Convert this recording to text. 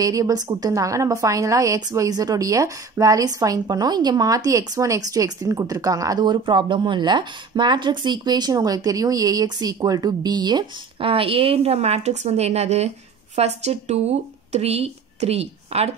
Variables கொடுத்துருந்தாங்க. நம்ம ஃபைனலாக X Y உடைய வேல்யூஸ் ஃபைண்ட் பண்ணோம். இங்கே மாற்றி x1 x2 x3 கொடுத்துருக்காங்க. அது ஒரு ப்ராப்ளமும் இல்லை. மேட்ரிக்ஸ் ஈக்குவேஷன் உங்களுக்கு தெரியும், ax equal to B. ஏன்ற மேட்ரிக்ஸ் வந்து என்னது? ஃபஸ்ட்டு 2 3 3. அடுத்து.